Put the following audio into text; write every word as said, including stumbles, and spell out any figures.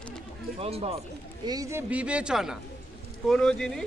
সম্ভব। এই যে বিবেচনা, কোনো জিনিস।